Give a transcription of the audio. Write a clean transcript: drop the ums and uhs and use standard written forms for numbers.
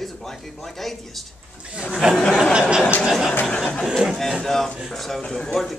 He's a blankety blank atheist. And so to avoid the